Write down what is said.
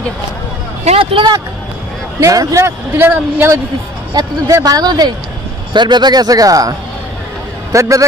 হ্যাঁ, তুলে রাখ। নে, তুলে তুলে ইয়া করে দিছিস। এত দে, ভালো করে দে। পেট ব্যথা গেছে গা, পেট ব্যথা।